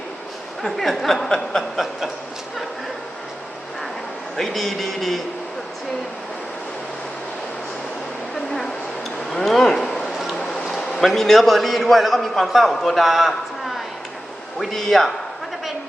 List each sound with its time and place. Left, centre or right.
0.6 s a man's voice: centre
4.4 s a man's voice: centre
9.3 s a sound: centre
11.0 s a man's voice: centre